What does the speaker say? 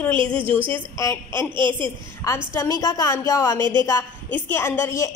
Releases juices and acid. अब stomach का काम क्या हुआ, मैदे का, इसके अंदर ये।